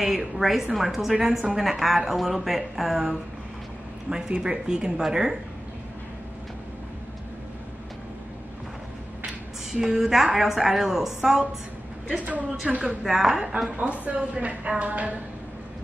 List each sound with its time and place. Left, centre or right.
0.0 s speech: centre
4.1 s speech: centre
9.7 s a woman's voice: centre
12.7 s a woman's voice: centre
13.9 s a woman's voice: right